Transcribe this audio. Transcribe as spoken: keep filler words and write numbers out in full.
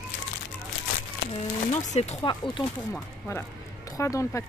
Euh, non, c'est trois, autant pour moi. Voilà, trois dans le paquet.